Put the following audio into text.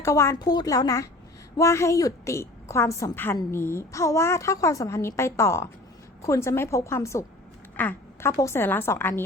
จักรวาลพูดแล้วนะ ว่าให้หยุดติความสัมพันธ์นี้ เพราะว่าถ้าความสัมพันธ์นี้ไปต่อ คุณจะไม่พบความสุขอ่ะถ้าพกสัญลักษณ์สองอันนี้